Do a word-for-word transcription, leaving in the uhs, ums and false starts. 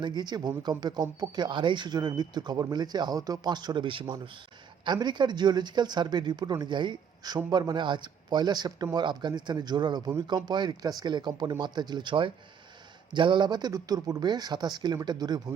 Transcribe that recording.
গিয়েছে, ভূমিকম্পে কমপক্ষে আড়াইশো জনের মৃত্যুর খবর মিলেছে, আহত পাঁচশোরও বেশি মানুষ। আমেরিকার geological survey report অনুযায়ী সোমবার মানে আজ পয়লা সেপ্টেম্বর আফগানিস্তানে জোরালো ভূমিকম্প হয়। রিক্টার স্কেলে কম্পনের মাত্রা ছিল ছয়। জালালাবাদের উত্তর পূর্বে সাতাশ কিলোমিটার দূরে ভূমি।